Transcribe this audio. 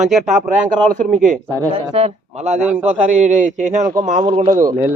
మంచిగా top rank రావాలి sir మీకు. సరే సార్. మళ్ళీ అదే ఇంకోసారి చేసినా అనుకో మామూలుగా ఉండదు.